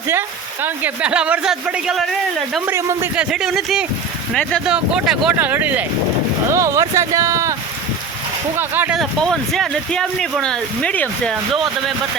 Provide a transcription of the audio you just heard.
છે, કારણ કે પહેલા વરસાદ પડી ગયેલો છે એટલે ડમરી મમરી કઈ ચડ્યું નથી, નહીં તો ગોટા ગોટા ચડી જાય. હવે વરસાદ ફૂકા કાઢે તો પવન છે નથી એમ નહીં, પણ મીડિયમ છે. આમ જોવો તમે બતાવી.